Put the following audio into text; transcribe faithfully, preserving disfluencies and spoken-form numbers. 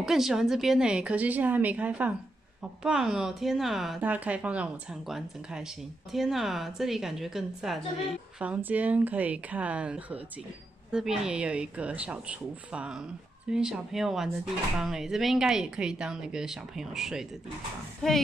我更喜欢这边呢，可惜现在还没开放。好棒哦！天哪，它开放让我参观，真开心。天哪，这里感觉更赞呢。房间可以看河景，这边也有一个小厨房，这边小朋友玩的地方哎，这边应该也可以当那个小朋友睡的地方，可以。